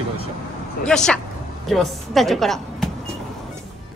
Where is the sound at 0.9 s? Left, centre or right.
Centre.